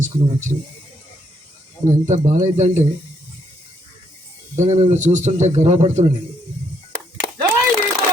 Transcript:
తీసుకుని వచ్చినాం. ఎంత బాధ అవుతుందంటే నిజంగా మిమ్మల్ని చూస్తుంటే గర్వపడుతున్నాను నేను.